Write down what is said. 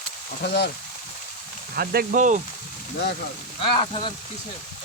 8000। হাত দেখবো। দেখ। হ্যাঁ, 8000 কিসের?